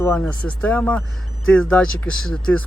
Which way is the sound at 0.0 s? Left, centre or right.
Centre.